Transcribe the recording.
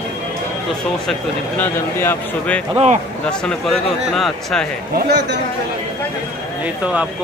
तो सोच सकते हो जितना जल्दी आप सुबह दर्शन करोगे उतना अच्छा है, नहीं तो आपको।